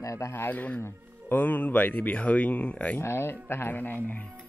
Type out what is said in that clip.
Này ta hái luôn này. Ồ, vậy thì bị hơi ấy. Đấy, ta hái cái này này.